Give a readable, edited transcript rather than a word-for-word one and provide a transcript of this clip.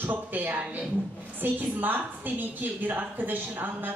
Çok değerli. 8 Mart deminki bir arkadaşın anlattığı.